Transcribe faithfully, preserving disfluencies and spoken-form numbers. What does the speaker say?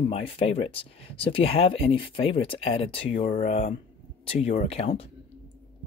My favorites. So if you have any favorites added to your, um, to your account,